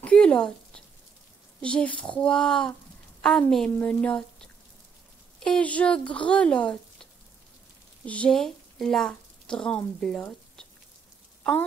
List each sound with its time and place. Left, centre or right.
0.0 s speech: centre
2.3 s speech: centre
8.4 s speech: centre
10.2 s a sound: centre
11.4 s speech: centre